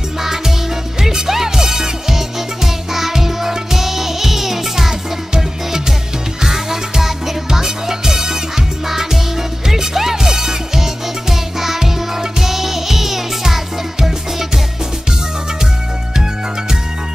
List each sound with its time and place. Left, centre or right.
1.1 s music: centre
8.8 s music: centre